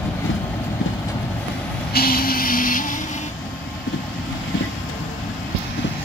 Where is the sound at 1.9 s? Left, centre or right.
Left.